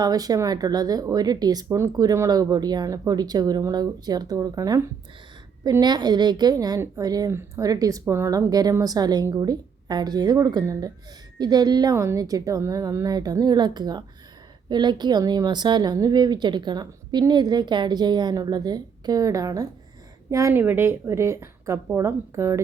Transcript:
ആവശ്യമായിട്ടുള്ളത് 1 ടീസ്പൂൺ കുരുമുളക് പൊടിയാണ്. പൊടിച്ച കുരുമുളക് ചേർത്ത് കൊടുക്കണം. പിന്നെ ഇതിലേക്ക് ഞാൻ ഒരു ടീസ്പൂണോളം ഗരം മസാലയും കൂടി ആഡ് ചെയ്ത് കൊടുക്കുന്നുണ്ട്. ഇതെല്ലാം ഒന്നിച്ചിട്ട് ഒന്ന് നന്നായിട്ടൊന്ന് ഇളക്കുക. ഇളക്കി ഒന്ന് ഈ മസാല ഒന്ന് വേവിച്ചെടുക്കണം. പിന്നെ ഇതിലേക്ക് ആഡ് ചെയ്യാനുള്ളത് കേടാണ്. ഞാനിവിടെ ഒരു കപ്പോളം കേട്.